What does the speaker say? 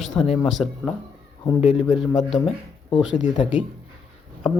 স্থানে মাছের পোনা হোম ডেলিভারির মাধ্যমে পৌঁছে দিয়ে থাকি।